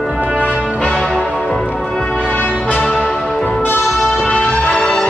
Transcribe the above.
(no speech)